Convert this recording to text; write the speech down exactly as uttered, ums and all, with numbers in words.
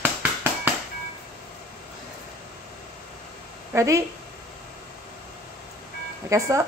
Ready? 알겠어?